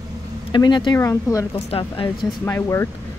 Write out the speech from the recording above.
I mean, nothing wrong with political stuff. It's just my work.